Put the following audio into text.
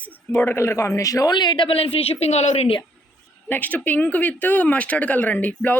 Border colour combination. Only 899, free shipping all over India. Next pink with mustard colour అండి. Blouse.